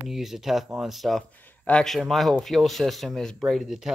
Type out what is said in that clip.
You use the Teflon stuff. Actually, my whole fuel system is braided to